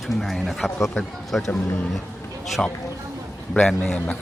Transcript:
ข้างในนะครับก็จะมีช็อป แบรนด์เนมนะ